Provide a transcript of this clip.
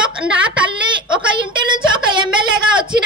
నా తల్లి ఒక ఇంటి నుంచి ఒక ఎమ్మెల్యేగా వచ్చిన.